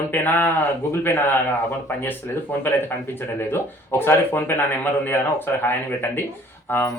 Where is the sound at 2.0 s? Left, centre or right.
Left.